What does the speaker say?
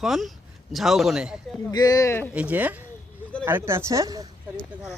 এখন ঝাউবনে। এই যে আরেকটা আছে।